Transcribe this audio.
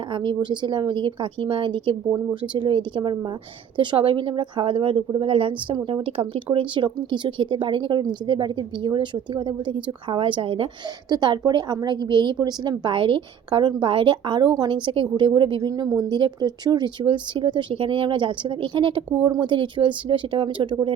আমি বসেছিলাম, ওদিকে কাকিমা, এদিকে বোন বসেছিলো, এদিকে আমার মা। তো সবাই মিলে আমরা খাওয়া দাওয়া দুপুরবেলা লাঞ্চটা মোটামুটি কমপ্লিট করে নিয়েছি। সেরকম কিছু খেতে পারিনি, কারণ নিজেদের বাড়িতে বিয়ে হলে সত্যি কথা বলতে কিছু খাওয়া যায় না। তো তারপরে আমরা বেরিয়ে পড়েছিলাম বাইরে, কারণ বাইরে আরও অনেক জায়গায় ঘুরে ঘুরে বিভিন্ন মন্দিরে প্রচুর রিচুয়ালস ছিল, তো সেখানে আমরা যাচ্ছিলাম। এখানে একটা কুয়োর মধ্যে রিচুয়ালস ছিল, সেটাও আমি ছোটো করে।